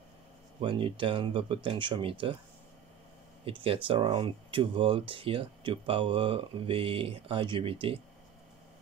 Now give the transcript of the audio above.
When you turn the potentiometer, it gets around 2 volt here to power the IGBT.